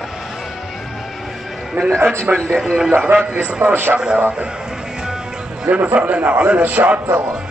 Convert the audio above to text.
من أجمل اللحظات اللي سطرها الشعب العراقي، لأنه فعلا أعلنها الشعب ثورة.